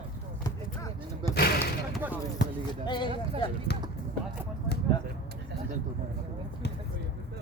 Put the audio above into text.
Yung number 2 sa liga dati. Number 2 mga.